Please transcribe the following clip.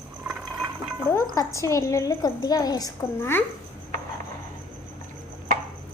ఇప్పుడు పచ్చి వెల్లుల్లి కొద్దిగా వేసుకున్నా.